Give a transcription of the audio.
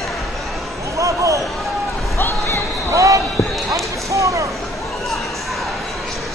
Level. Run. Under the corner.